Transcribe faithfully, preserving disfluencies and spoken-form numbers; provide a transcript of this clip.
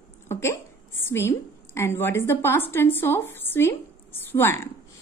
Okay, swim. And what is the past tense of swim? Swam.